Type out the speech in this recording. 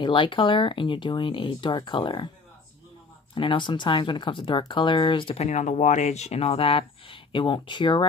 A light color and you're doing a dark color. And I know sometimes when it comes to dark colors, depending on the wattage and all that, it won't cure.